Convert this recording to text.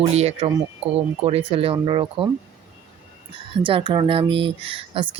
বলি একরকম, করে ফেলে অন্যরকম। যার কারণে আমি আজকে।